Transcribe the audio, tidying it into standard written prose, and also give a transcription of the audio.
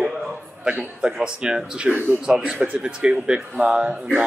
Tak vlastně, což je docela specifický objekt na